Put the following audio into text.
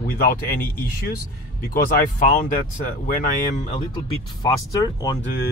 Without any issues, because I found that when I am a little bit faster on the